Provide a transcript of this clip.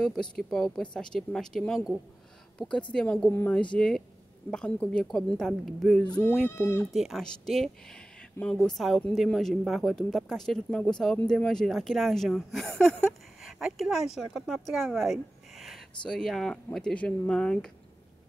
Paske Pòtoprens achte pou m achte mango. Pou kantite mango m manje, m pa konn konbyen kòb m ta bezwen pou m te achte mango sa yo pou m te manje. M pa kwè tou m t ap ka achte tout mango sa yo pou m te manje. A ki lajan? A ki lajan? Kot m ap travay? So yeah, mwen te jwenn mang.